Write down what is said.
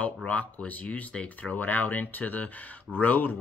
Rock was used, they'd throw it out into the road.